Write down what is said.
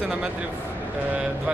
На метрів.